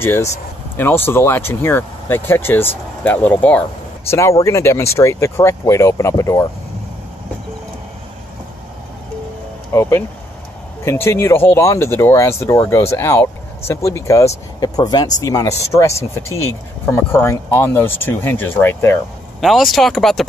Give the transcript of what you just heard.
Hinges, and also the latch in here that catches that little bar. So now we're going to demonstrate the correct way to open up a door. Open. Continue to hold on to the door as the door goes out, simply because it prevents the amount of stress and fatigue from occurring on those two hinges right there. Now let's talk about the